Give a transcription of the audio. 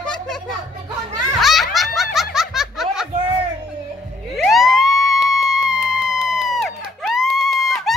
Go na, girl!